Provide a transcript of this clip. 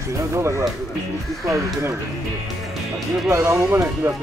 Nemoj dole gledat, ispada da ti neugodno. Znači, ne gledaj ravno u mene, gledaj.